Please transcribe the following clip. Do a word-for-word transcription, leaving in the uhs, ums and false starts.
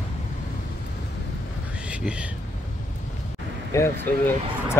Sheesh. Yeah, so the